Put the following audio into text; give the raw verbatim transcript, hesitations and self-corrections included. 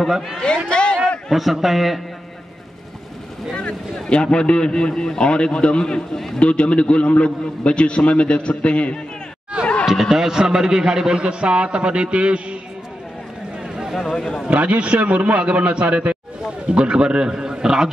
होगा, हो सकता है यहाँ पर और एकदम दो जमीनी गोल हम लोग बचे समय में देख सकते हैं। चलिए दस नंबर की खिलाड़ी बॉल के साथ पर नीतीश राजेश मुर्मू आगे बढ़ना चाह रहे थे। गोलकीपर राज।